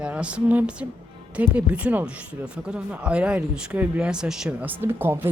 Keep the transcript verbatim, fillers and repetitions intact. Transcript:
Yani aslında bunların hepsi tek bir bütün oluşturuyor. Fakat onlar ayrı ayrı gözüküyor, birbirlerine saçmıyor. Aslında bir konfeti.